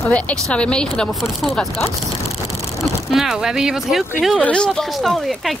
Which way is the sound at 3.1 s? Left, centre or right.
Centre.